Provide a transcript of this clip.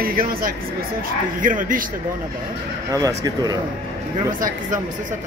28 bo'lsa, shu 25 ta dona bor. Hammasi ketaveradi. 28dan bo'lsa sotamiz.